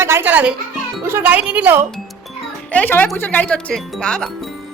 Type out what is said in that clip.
গাড়ি চালাবে, পুষোর গাড়ি নিয়ে নিল। এই সবাই পুষোর গাড়ি চড়ছে, বাবা।